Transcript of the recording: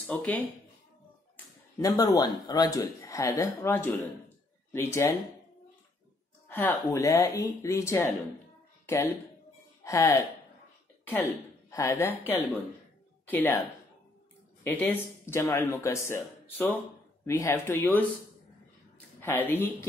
Okay. Number 1, رجل. هذا رجل. رجال. هؤلاء رجال. كلب. كلب. هذا كلب. كلاب. It is جمع المكسر. So we have to use هذه.